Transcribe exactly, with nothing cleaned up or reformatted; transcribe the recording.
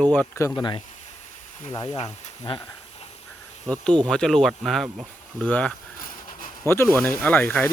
รู้ว่าเครื่องตัวไหน มีหลายอย่างนะฮะ รถตู้หัวจรวดนะครับเรือ หัวจรวดในอะไรขาย